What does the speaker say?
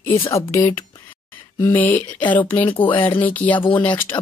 इस अपडेट में एरोप्लेन को ऐड नहीं किया, वो नेक्स्ट।